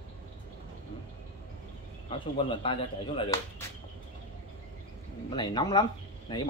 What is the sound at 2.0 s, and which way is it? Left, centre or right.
Speech, centre.